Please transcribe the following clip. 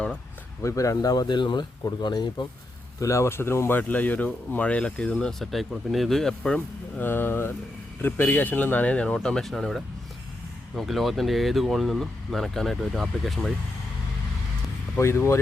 അപ്പോൾ ഇപ്പോൾ രണ്ടാമത്തേൽ നമ്മൾ കൊടുക്കുകയാണ്. ഇനിയിപ്പം തുലാവർഷത്തിന് മുമ്പായിട്ടുള്ള ഈ ഒരു മഴയിലൊക്കെ ഇതൊന്ന് സെറ്റായിക്കോളും. പിന്നെ ഇത് എപ്പോഴും ഡ്രിപ്പ് ഇറിഗേഷനിൽ നനയുന്നതാണ്, ഓട്ടോമേഷനാണ് ഇവിടെ. നമുക്ക് ലോകത്തിന്റെ ഏത് കോണിൽ നിന്നും നനക്കാനായിട്ട് പറ്റും ആപ്ലിക്കേഷൻ വഴി. അപ്പോൾ ഇതുപോലെ.